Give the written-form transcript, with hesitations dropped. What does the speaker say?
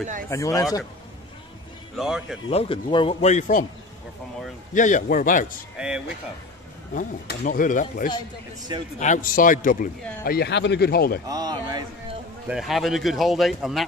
Nice. And your name, sir? Lorcan. Logan. Where are you from? We're from Ireland. Yeah. Whereabouts? Wicklow. Oh, I've not heard of that place. It's south of Dublin. Outside Dublin. Yeah. Are you having a good holiday? Oh, amazing. They're having a good holiday, and that.